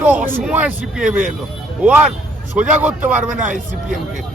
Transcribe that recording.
অসময়ে সিপিএম এলো, ও আর সোজা করতে পারবে না এই সিপিএমকে।